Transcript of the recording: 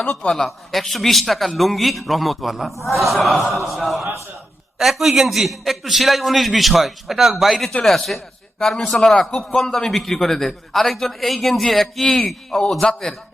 লানতওয়ালা, 120 টাকার লুঙ্গি রহমতওয়ালা। একই গেঞ্জি একটু সেলাই 19-20 হয়, এটা বাইরে চলে আসে, গার্মেন্টসওয়ালারা খুব কম দামে বিক্রি করে দেয়। আরেকজন এই গেঞ্জি একই জাতের।